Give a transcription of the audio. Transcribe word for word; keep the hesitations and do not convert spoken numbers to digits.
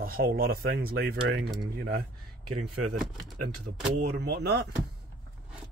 A whole lot of things, levering and, you know, getting further into the board and whatnot.